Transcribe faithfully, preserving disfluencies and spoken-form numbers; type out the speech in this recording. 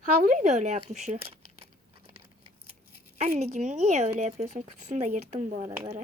Havluyu da öyle yapmışlar. Anneciğim, niye öyle yapıyorsun? Kutusunu da yırttım bu aralara.